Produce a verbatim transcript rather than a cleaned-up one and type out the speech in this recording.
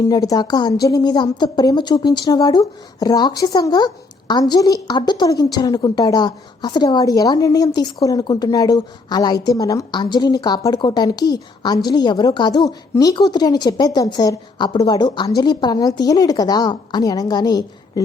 నిన్నటిదాకా అంజలి మీద అంత ప్రేమ చూపించిన వాడు రాక్షసంగా అంజలి అడ్డు తొలగించాలనుకుంటాడా? అసలు వాడు ఎలా నిర్ణయం తీసుకోవాలనుకుంటున్నాడు? అలా అయితే మనం అంజలిని కాపాడుకోవటానికి అంజలి ఎవరో కాదు నీ కూతురే అని చెప్పేద్దాం సార్, అప్పుడు వాడు అంజలి ప్రాణాలు తీయలేడు కదా అని అనగానే.